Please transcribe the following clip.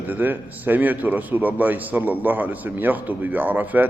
Dedi. Semi'tu Resulullah sallallahu aleyhi ve sellem yahtubu bi Arafat.